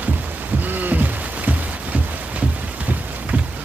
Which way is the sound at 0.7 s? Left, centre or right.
Right.